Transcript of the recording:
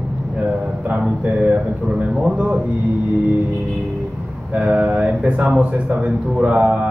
Tramite Aventura nel Mondo y empezamos esta aventura.